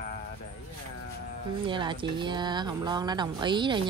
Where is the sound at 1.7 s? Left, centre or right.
Centre.